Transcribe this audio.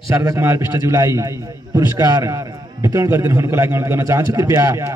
शारदा कुमार विष्टज्यूलाई पुरस्कार वितरण गरिदिनु हुनको लागि अनुरोध गर्न चाहन्छु। कृपया।